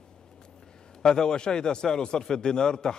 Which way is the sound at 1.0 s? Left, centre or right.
Left.